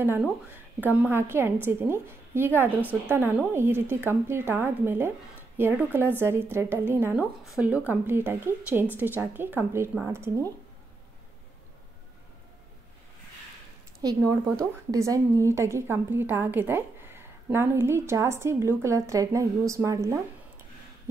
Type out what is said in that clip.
ನಾನು ಗಮ್ ಹಾಕಿ ಅಂಟಿಸಿದ್ದೀನಿ. ಈಗ ಅದರ ಸುತ್ತ ನಾನು ಈ ರೀತಿ ಕಂಪ್ಲೀಟ್ ಆದಮೇಲೆ ಎರಡು ಕಲರ್ ಝರಿ ಥ್ರೆಡಲ್ಲಿ ನಾನು ಫುಲ್ಲು ಕಂಪ್ಲೀಟಾಗಿ ಚೈನ್ ಸ್ಟಿಚ್ ಹಾಕಿ ಕಂಪ್ಲೀಟ್ ಮಾಡ್ತೀನಿ. ಈಗ ನೋಡ್ಬೋದು ಡಿಸೈನ್ ನೀಟಾಗಿ ಕಂಪ್ಲೀಟ್ ಆಗಿದೆ. ನಾನು ಇಲ್ಲಿ ಜಾಸ್ತಿ ಬ್ಲೂ ಕಲರ್ ಥ್ರೆಡ್ನ ಯೂಸ್ ಮಾಡಿಲ್ಲ.